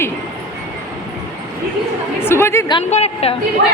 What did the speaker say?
শুভজিৎ গান কর একটা।